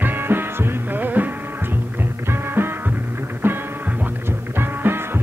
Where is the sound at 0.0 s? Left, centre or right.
Right.